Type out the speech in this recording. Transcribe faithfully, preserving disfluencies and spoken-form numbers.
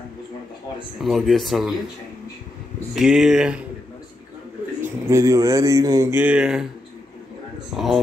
I'm gonna get some gear, video editing gear. All.